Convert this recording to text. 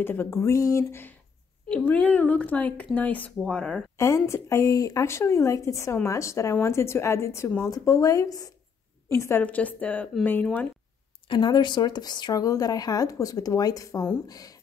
Bit of a green. It really looked like nice water. And I actually liked it so much that I wanted to add it to multiple waves instead of just the main one. Another sort of struggle that I had was with white foam.